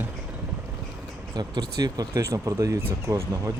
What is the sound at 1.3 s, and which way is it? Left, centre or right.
Speech, right.